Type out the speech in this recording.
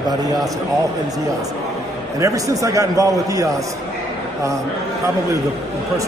About EOS and all things EOS. And ever since I got involved with EOS, probably the person